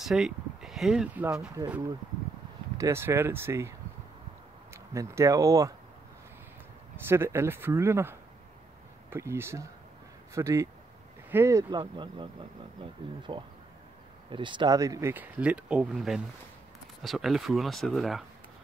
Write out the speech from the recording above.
Se helt langt derude. Det er svært at se. Men derover sidder alle fuglene på isen. Fordi helt langt, langt, langt, langt, langt, langt udenfor er det stadigvæk lidt åben vand. Altså alle fuglene sidder der.